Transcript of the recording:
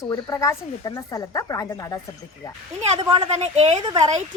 സൂര്യപ്രകാശം കിട്ടുന്ന സ്ഥലത്ത് പ്ലാന്റ് നടാൻ ശ്രദ്ധിക്കുക. ഇനി അതുപോലെ തന്നെ ഏത് വെറൈറ്റി